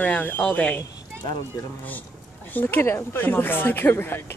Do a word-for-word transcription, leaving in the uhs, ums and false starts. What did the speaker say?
Around all day. That'll get him out. Look at him. He looks like a wreck.